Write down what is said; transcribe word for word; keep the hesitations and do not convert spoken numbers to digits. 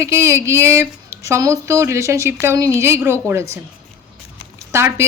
থেকেই এগিয়ে সমস্ত রিলেশনশিপটা উনি নিজেই গ্রো করেছেন। তার।